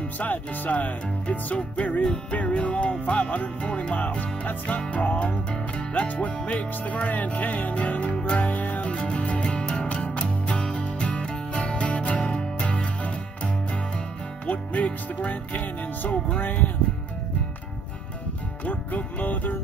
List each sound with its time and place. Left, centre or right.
0.2 s music: left
2.3 s speech: left
8.9 s music: left
14.4 s music: left
18.7 s music: left